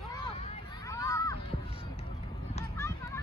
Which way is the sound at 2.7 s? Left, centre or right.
Centre.